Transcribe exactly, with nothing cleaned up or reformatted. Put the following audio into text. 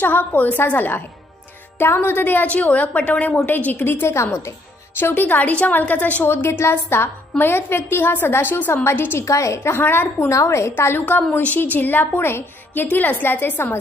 कोळसा झाला आहे. त्या मृतदेहाची ओळख पटवणे मोठे जिकरीचे काम होते. शेवटी गाडीच्या मालकाचा शोध घेतला असता मयत व्यक्ती हा सदाशिव संभाजी चिकाळे, राहणार पुनावळे, तालुका मुळशी, जिल्हा पुणे येथील असल्याचे समजले.